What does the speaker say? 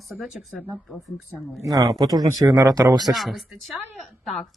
Садочок все одно функціонує. А, потужності генератора вистачає. Да, вистачає, так.